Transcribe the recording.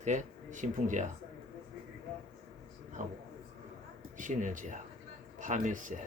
신풍제약 하고 신일제약, 파미셀.